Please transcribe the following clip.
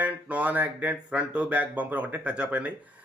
Non accident, front back bumper ఒకటి touch up అయినాయి.